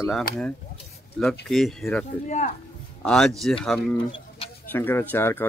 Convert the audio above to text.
नाम है लब की हेरा फेरी। आज हम शंकराचार्य।